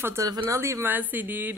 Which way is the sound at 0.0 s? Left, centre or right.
Centre.